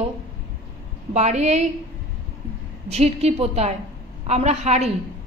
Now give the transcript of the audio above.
বাড়ি এই ঝিটকি পোতায়, আমরা হারি।